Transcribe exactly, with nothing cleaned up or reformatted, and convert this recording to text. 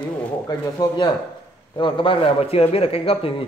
Ủng hộ kênh cho shop nhá. Thế còn các bác nào mà chưa biết được cách gấp thì.